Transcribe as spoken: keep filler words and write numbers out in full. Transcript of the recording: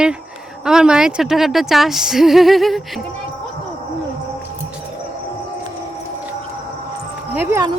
আমার মায়ের ছোট্টখাট্ট চাষ। হেভি আনন্দ।